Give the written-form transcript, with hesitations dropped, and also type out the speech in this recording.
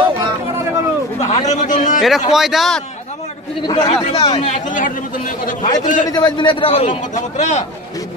এটা কয় দাঁত?